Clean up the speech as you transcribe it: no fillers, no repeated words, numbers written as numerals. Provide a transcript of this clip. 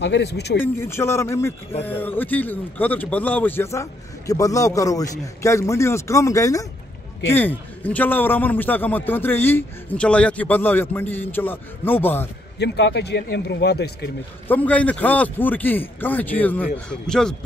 अगर वुचो इंशाअल्लाह अमिक अथी खतर बदलाव यसान कि बदलाव करो, क्या मंडी हज कम गई ना कहें। इंशाअल्लाह रहमान मुश्ताक अहमद तांत्रे यी इंशाअल्लाह यथ यह बदलाव यथ मंडी इंशाअल्लाह नौ बार। यम काका जी अम ब्रो वाद करमत तम गई न खास पूर कहें, कह चीज़ न। वुच।